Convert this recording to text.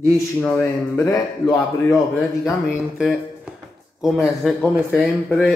10 novembre lo aprirò praticamente come sempre.